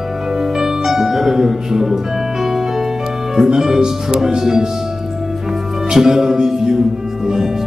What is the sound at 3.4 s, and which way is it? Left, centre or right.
Speech, centre.